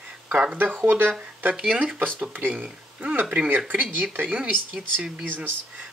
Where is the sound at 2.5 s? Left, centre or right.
Right.